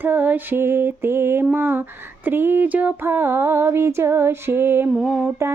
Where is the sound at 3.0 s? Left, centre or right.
Right.